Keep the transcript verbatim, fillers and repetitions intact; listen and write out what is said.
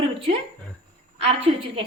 வச்சு அரைச்சி வச்சிருக்கேன்.